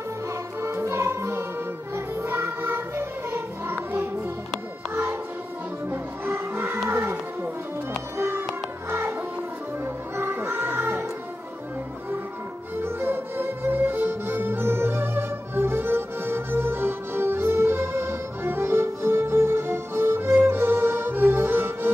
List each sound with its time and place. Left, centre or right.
0.6 s music: right
5.9 s music: right
6.9 s a sound: right
8.2 s a sound: right
10.1 s music: right
12.8 s music: right